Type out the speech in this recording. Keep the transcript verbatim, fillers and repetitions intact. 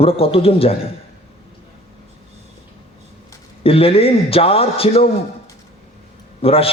আমরা কতজন জানি? লেনিন জার ছিল।